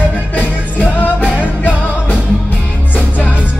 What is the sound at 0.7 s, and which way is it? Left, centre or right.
Music, left.